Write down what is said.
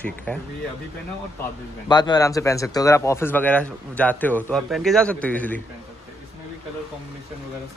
ठीक है। ये अभी पहना और बाद में पहना, बाद में आराम से पहन सकते हो। अगर आप ऑफिस वगैरह जाते हो तो आप पहन के जा सकते हो इजीली। पहन सकते हैं। इसमें भी कलर कॉम्बिनेशन वगैरह।